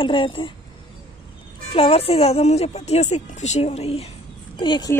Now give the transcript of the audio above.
रहे थे। फ्लावर से ज़्यादा मुझे पत्तियों से खुशी हो रही है। तो ये खिले।